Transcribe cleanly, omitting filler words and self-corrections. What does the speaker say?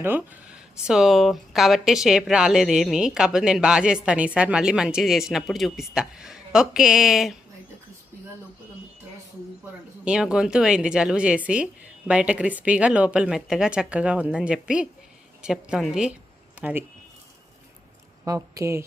So కాబట్టి shape రాలేదేమి, కాకపోతే నేను బాగా చేస్తాను ఈసారి, మళ్ళీ మంచిగా చేసినప్పుడు చూపిస్తా. ఓకే. బయట క్రిస్పీగా లోపల మెత్తగా సూపర్ అంటే. ఈమె గొంతు అయింది జలుబు చేసి, బయట క్రిస్పీగా లోపల మెత్తగా చక్కగా ఉందని చెప్పి చెప్తుంది అది. ఓకే.